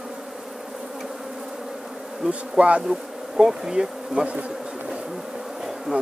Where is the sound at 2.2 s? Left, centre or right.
Centre.